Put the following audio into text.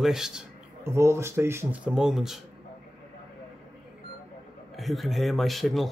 List of all the stations at the moment who can hear my signal.